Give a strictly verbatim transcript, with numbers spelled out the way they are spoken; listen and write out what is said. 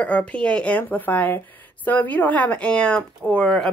Or P A amplifier. So if you don't have an amp or a